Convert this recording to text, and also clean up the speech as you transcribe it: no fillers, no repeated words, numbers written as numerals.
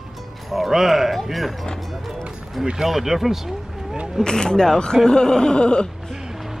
All right, here. Can we tell the difference? No.